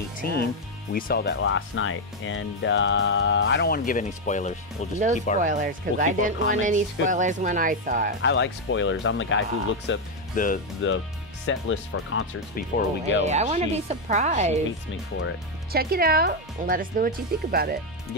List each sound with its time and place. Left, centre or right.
0.9 s speech: left
5.4 s speech: right
8.2 s speech: left
12.5 s speech: left
13.2 s speech: right
14.9 s speech: left
15.7 s speech: right